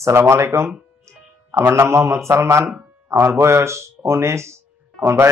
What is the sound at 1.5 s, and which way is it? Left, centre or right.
Speech, right.